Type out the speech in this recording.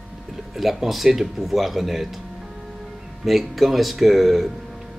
La pensée de pouvoir renaître. Mais quand est-ce que...